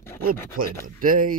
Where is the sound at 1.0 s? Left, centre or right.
Right.